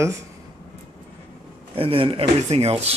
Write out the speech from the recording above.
And then everything else.